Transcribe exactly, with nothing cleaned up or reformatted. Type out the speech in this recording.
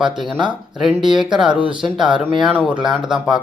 பார்த்தீங்கன்னா ரெண்டு ஏக்கர் அறுபது சென்ட் அருமையான ஒரு லேண்டு தான் பார்க்க.